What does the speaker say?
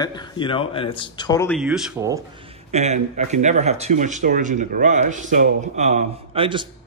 You know, and it's totally useful, and I can never have too much storage in the garage. So I just